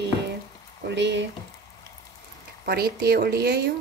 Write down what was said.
Parietie olieju.